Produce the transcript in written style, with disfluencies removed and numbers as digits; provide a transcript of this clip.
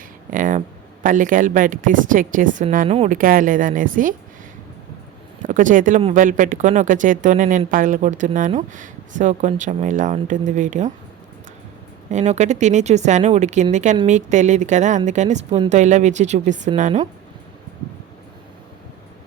పల్లికాయలు బయటకు తీసి చెక్ చేస్తున్నాను ఉడికాయ లేదనేసి. ఒక చేతిలో మొబైల్ పెట్టుకొని ఒక చేతితోనే నేను పగలగొడుతున్నాను. సో కొంచెం ఇలా ఉంటుంది వీడియో. నేను ఒకటి తిని చూశాను, ఉడికింది, కానీ మీకు తెలియదు కదా, అందుకని స్పూన్తో ఇలా విరిచి చూపిస్తున్నాను.